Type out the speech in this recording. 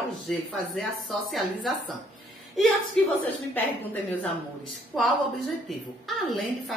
O gelo, fazer a socialização. E antes que vocês me perguntem, meus amores, qual o objetivo? Além de